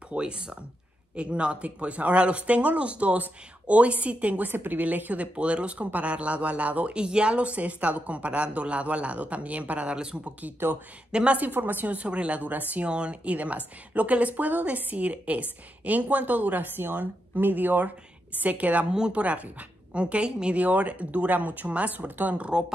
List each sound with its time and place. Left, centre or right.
0.1 s speech: right
4.5 s speech: right
7.0 s speech: right
11.1 s a woman's voice: right
11.3 s a woman's voice: right
12.1 s speech: right
12.8 s a woman's voice: right
18.4 s speech: right
18.9 s speech: centre
19.1 s speech: right
20.5 s speech: right
22.3 s speech: right